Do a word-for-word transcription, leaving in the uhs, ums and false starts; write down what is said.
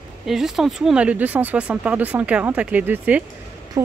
Et juste en dessous, on a le deux cent soixante par deux cent quarante avec les deux T. Pour